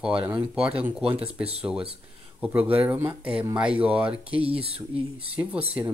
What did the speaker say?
Fora, não importa com quantas pessoas. O programa é maior que isso e se você não